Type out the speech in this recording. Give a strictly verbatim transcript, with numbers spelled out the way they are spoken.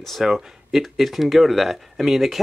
So it, it can go to that. I mean, it can.